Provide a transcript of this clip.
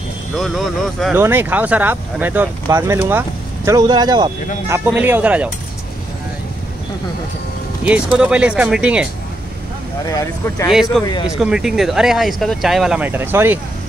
लो लो लो sir. लो नहीं, खाओ sir आप, मैं तो बाद में लूंगा. चलो, उधर आ जाओ आप, आपको मिल गया, उधर आ जाओ. ये इसको तो पहले, इसका मीटिंग है. अरे यार, इसको चाय. ये इसको मीटिंग दे दो. अरे हाँ, इसका तो चाय वाला मैटर है, सॉरी.